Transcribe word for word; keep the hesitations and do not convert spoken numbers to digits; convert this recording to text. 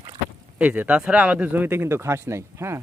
এই যে তাছাড়া আমাদের জমিতে কিন্তু ঘাস নাই। হ্যাঁ।